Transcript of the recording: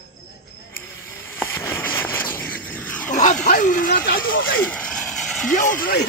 भाई उड़ना चालू हो गई, ये उठ रही।